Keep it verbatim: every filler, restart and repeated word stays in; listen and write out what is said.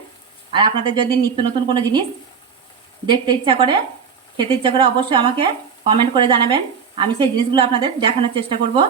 আর আপনাদের যদি নিত্য নতুন কোনো জিনিস দেখতে ইচ্ছা করে, খেতে ইচ্ছা করে, অবশ্যই আমাকে কমেন্ট করে জানাবেন, আমি সেই জিনিসগুলো আপনাদের দেখানোর চেষ্টা করব।